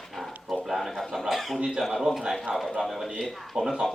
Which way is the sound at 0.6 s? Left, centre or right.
Centre.